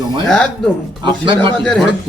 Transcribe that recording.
একদম আপনার মাটি।